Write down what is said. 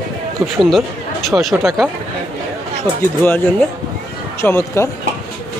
খুব সুন্দর, 600 টাকা সবজি ধোয়ার জন্য, চমৎকার।